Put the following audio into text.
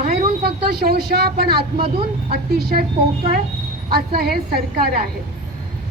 बाहेरून फक्त शोषा, पण आतमधून अतिशय पोकळ असं हे सरकार आहे.